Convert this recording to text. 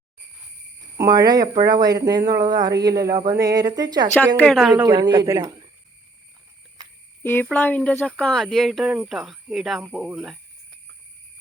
മഴ എപ്പോഴാണ് വരുന്നതെന്നുള്ളത് അറിയില്ലല്ലോ. അപ്പോൾ നേരത്തെ ചക്ക ഇടാനുള്ള ഒരുക്കത്തിലാണ്. ഈ പ്ലാവിന്റെ ചക്ക ആദ്യമായിട്ടാണ് കേട്ടോ ഇടാൻ പോകുന്നത്.